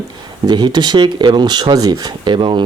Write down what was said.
যে হিটু শেখ এবং সজীব এবং